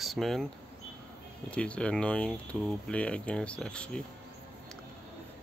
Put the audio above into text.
X-Men. It is annoying to play against actually.